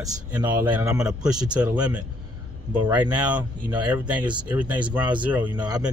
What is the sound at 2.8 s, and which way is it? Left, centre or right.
Speech, centre.